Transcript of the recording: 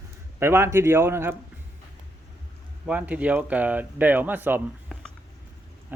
ไปว่านทีเดียวนะครับ ว่านทีเดียวก็ได้เอามาซ่อม